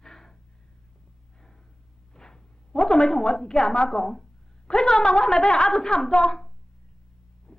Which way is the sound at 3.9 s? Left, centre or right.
Centre.